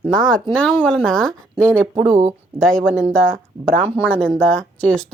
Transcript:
నా అజ్ఞానం వలన నేనెప్పుడూ దైవనింద, బ్రాహ్మణ నింద చేస్తూ.